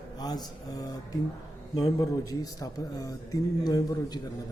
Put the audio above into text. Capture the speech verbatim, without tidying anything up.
आज अ, तीन नोव्हेंबर रोजी स्थापन अ, तीन नोव्हेंबर रोजी करण्यात आली.